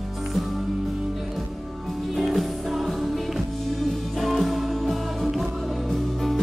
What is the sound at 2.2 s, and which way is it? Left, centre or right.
Music, centre.